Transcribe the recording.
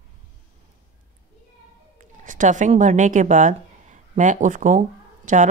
stuffing भरने के बाद मैं उसको चारों